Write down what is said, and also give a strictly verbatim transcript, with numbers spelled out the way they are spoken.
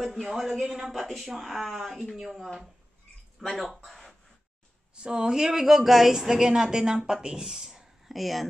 Nyo, lagyan nyo ng patis yung uh, inyong uh, manok. So, here we go guys. Lagyan natin ng patis. Ayan.